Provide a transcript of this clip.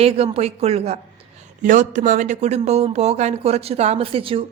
വേഗം പൊയ്ക്കൊള്ളുക. ലോത്തും അവന്റെ കുടുംബവും പോകാൻ കുറച്ചു താമസിച്ചു.